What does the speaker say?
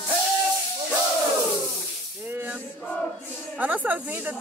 A nossa vinda.